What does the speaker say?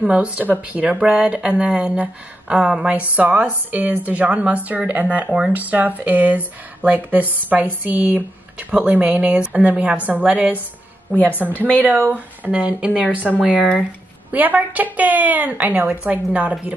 Most of a pita bread, and then my sauce is Dijon mustard, and that orange stuff is like this spicy chipotle mayonnaise. And then we have some lettuce, we have some tomato, and then in there somewhere we have our chicken. I know it's like not a beautiful